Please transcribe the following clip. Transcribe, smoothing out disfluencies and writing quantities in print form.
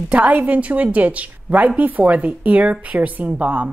Dive into a ditch right before the ear-piercing bomb.